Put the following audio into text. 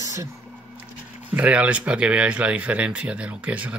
Reales para que veáis la diferencia de lo que es.